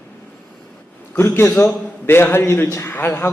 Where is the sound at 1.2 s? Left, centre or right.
Left.